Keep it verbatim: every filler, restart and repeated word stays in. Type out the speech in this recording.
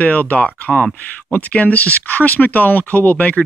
Sale dot com. Once again, this is Chris McDonald, Coldwell Banker.